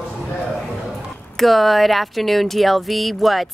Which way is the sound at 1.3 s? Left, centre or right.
Centre.